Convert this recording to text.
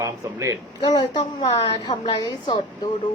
ความสำเร็จ ก็เลยต้องมาทำไลฟ์สดดู